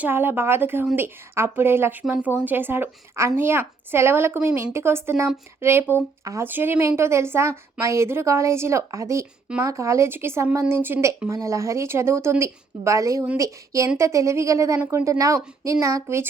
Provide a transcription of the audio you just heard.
చాలా బాధగా ఉంది. అప్పుడే లక్ష్మణ్ ఫోన్ చేశాడు. అన్నయ్య, సెలవులకు మేము ఇంటికి వస్తున్నాం రేపు. ఆశ్చర్యం ఏంటో తెలుసా, మా ఎదురు కాలేజీలో, అది మా కాలేజీకి సంబంధించిందే, మన లహరి చదువుతుంది. భలే ఉంది. ఎంత తెలివిగలదనుకుంటున్నావు? నిన్న క్విజ్.